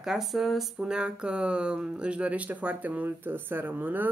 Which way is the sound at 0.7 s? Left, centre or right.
Centre.